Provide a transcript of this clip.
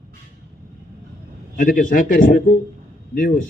ಅದಕ್ಕೆ ಸಹಕರಿಸಬೇಕು ನೀವು.